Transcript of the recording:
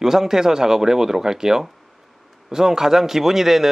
이 상태에서 작업을 해보도록 할게요. 우선 가장 기본이 되는